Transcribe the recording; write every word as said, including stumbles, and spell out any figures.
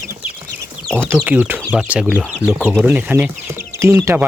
কত কিউট বাচ্চাগুলো লক্ষ্য করুন, এখানে তিনটা।